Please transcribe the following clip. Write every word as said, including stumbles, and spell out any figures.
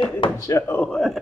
Joe.